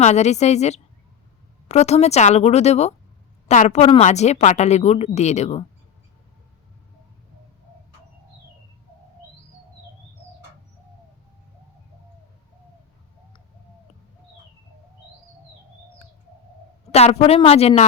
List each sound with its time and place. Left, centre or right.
0.0 s a woman's voice: left
16.9 s a woman's voice: centre